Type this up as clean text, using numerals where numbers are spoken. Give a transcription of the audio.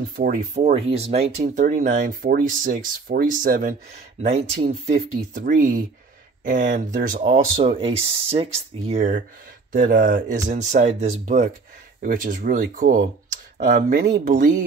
1944. He's 1939, 46, 47, 1953, and there's also a sixth year that is inside this book, which is really cool. Many believe